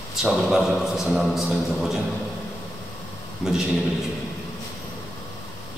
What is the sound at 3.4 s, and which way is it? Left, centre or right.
Speech, centre.